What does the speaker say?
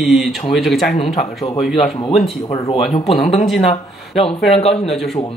成为这个家庭农场的时候会遇到什么问题，或者说完全不能登记呢？让我们非常高兴的就是我们。